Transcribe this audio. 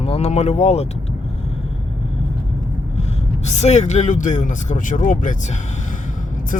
Намалювали тут. Все як для людей у нас, коротше, робляться. Це